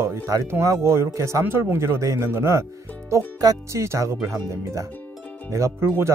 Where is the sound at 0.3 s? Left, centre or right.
Right.